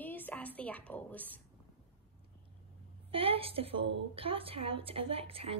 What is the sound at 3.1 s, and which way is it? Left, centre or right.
A woman's voice, centre.